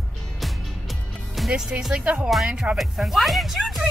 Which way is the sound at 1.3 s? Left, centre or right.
Centre.